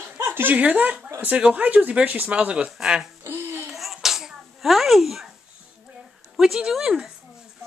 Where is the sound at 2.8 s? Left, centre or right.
Centre.